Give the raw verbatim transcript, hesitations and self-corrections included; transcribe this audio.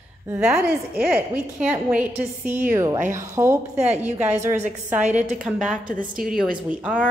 That is it. We can't wait to see you. I hope that you guys are as excited to come back to the studio as we are.